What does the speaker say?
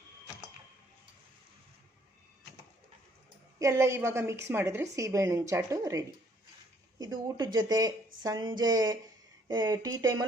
ಎಲ್ಲ ಇವಾಗ ಮಿಕ್ಸ್ ಮಾಡಿದ್ರೆ ಸೀಬೆಹಣ್ಣಿನ ಚಾಟು ರೆಡಿ. ಇದು ಊಟದ ಜೊತೆ ಸಂಜೆ ಟೀ ಟೈಮಲ್ಲಿ.